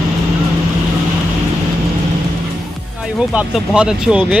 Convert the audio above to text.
I hope आप सब बहुत अच्छे होंगे।